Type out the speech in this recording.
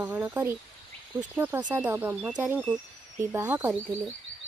ଗ୍ରହଣ କରି କୃଷ୍ଣପ୍ରସାଦ ବ୍ରହ୍ମଚାରୀଙ୍କୁ ବିବାହ କରିଥିଲେ।